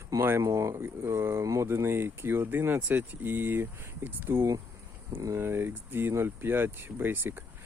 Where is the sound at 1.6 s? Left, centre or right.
Right.